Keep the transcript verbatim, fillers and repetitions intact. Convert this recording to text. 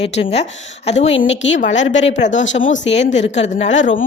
ஏற்றுங்க. அதுவும் இன்னைக்கு வளர்பிறை பிரதோஷமும் சேர்ந்து இருக்கிறதுனால ரொம்ப.